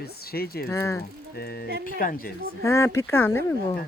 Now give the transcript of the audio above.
Şey cevizi bu. Pikan cevizi. Ha, pikan değil mi bu?